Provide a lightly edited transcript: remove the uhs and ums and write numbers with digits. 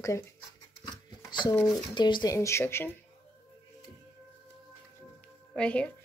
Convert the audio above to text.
Okay, so there's the instruction right here.